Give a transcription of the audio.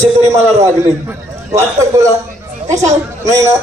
तरी मला राग नाही वाटत तुला? कशावर? नाही ना.